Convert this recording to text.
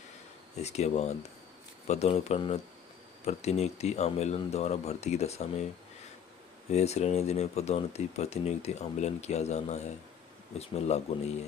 इसके बाद पदोन्नति प्रतिनियुक्ति आमेलन द्वारा भर्ती की दशा में वे श्रेणी जिन्हें पदोन्नति प्रतिनियुक्ति आमेलन किया जाना है उसमें लागू नहीं है।